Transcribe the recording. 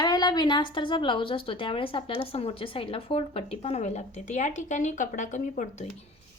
ज्यावेळेला बिना अस्तरचा ब्लाऊज असतो त्यावेळेस आपल्याला समोरच्या साईडला फोल्ड पट्टी बनवावी लागते. तर या ठिकाणी कपडा कमी पडतोय.